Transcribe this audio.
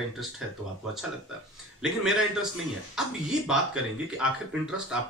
Interest है तो आपको अच्छा लगता है, लेकिन मेरा इंटरेस्ट नहीं है। अब ये बात करेंगे कि आखिर इंटरेस्ट आप।